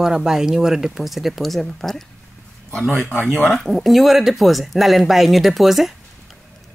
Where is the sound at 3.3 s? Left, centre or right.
Centre.